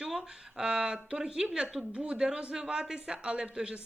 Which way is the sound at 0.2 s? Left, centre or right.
Centre.